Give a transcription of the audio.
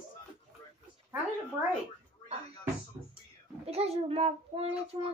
How did it break? Because your mom wanted to.